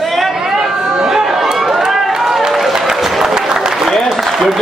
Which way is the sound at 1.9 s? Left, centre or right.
Centre.